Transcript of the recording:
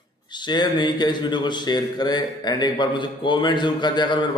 Share नहीं किया इस वीडियो को शेयर करें एंड एक बार मुझे कमेंट जरूर कर दिया करो।